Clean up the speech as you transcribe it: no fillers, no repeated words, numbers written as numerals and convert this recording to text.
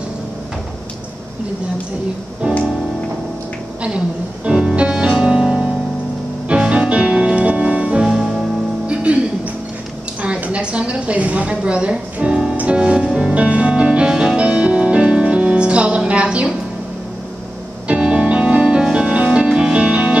Who did that? Was that you? I know who did it. All right, the next one I'm going to play is about my brother. It's called Matthew.